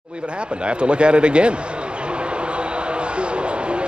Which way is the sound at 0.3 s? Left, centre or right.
Right.